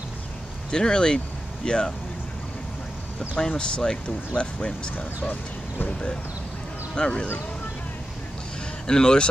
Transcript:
Didn't really, yeah. The plane was like, the left wing was kind of fucked a little bit. Not really. And the motorcycle.